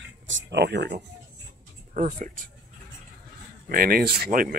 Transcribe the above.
Oh, here we go. Perfect. Mayonnaise, light.